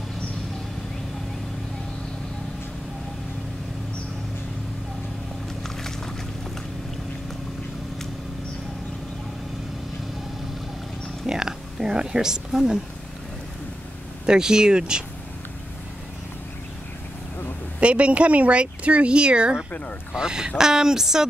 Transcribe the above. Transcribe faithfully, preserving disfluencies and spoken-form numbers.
Yeah, they're out here spawning. They're huge. They've been coming right through here. Tarpon or a carp or something. Um, so.